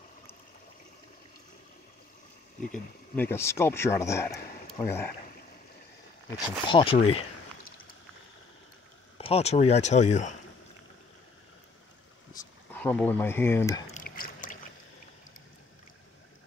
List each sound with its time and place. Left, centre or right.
3.2 s a man's voice: centre
6.3 s speech: left
9.2 s speech: left
12.4 s speech: centre
13.8 s a sound: left